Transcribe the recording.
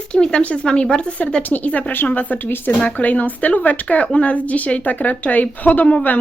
Wszystkim witam się z Wami bardzo serdecznie i zapraszam Was oczywiście na kolejną stylóweczkę. U nas dzisiaj tak raczej po domowemu.